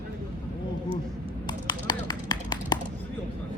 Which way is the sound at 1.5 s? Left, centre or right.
Centre.